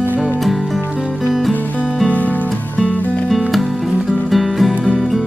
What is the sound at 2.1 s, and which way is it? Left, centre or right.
Music, left.